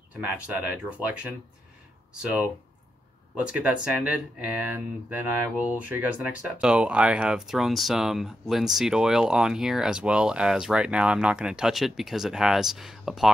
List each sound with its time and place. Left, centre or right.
0.1 s speech: centre
3.4 s speech: centre